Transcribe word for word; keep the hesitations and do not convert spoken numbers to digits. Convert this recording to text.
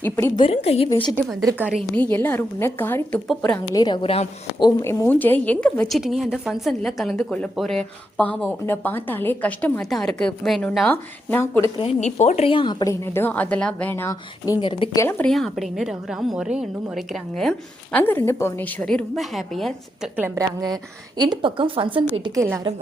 இப்படி வெறும் கையை வீசிட்டு வந்திருக்காருன்னு எல்லாரும் உன்னை காரி துப்ப போகிறாங்களே ரகுராம். உன் மூஞ்ச எங்கே வச்சுட்டு நீ அந்த ஃபங்க்ஷனில் கலந்து கொள்ள போற? பாவம், உன்னை பார்த்தாலே கஷ்டமாக தான் இருக்குது. வேணும்னா நான் கொடுக்குறேன், நீ போடுறியா அப்படின்னதும் அதெல்லாம் வேணாம், நீங்கள் இருந்து கிளம்புறியா அப்படின்னு ரகுராம் முறையன்னு முறைக்கிறாங்க. அங்கேருந்து புவனேஸ்வரி ரொம்ப ஹாப்பியாக கிளம்புறாங்க. இந்த பக்கம் ஃபங்க்ஷன் வீட்டுக்கு எல்லாரும்.